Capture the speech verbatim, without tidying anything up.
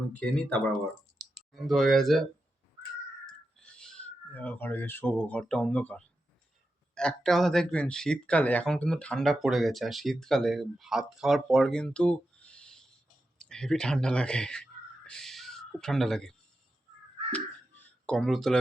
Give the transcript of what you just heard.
খেয়ে নিই, তারপর আবার কিন্তু হয়ে গেছে। ঘরে গিয়ে শোবো, ঘরটা অন্ধকার। একটা কথা দেখবেন, শীতকালে এখন কিন্তু ঠান্ডা পড়ে গেছে, আর শীতকালে ভাত খাওয়ার পর কিন্তু হেভি ঠান্ডা লাগে, খুব ঠান্ডা লাগে। কম্বল তলায়।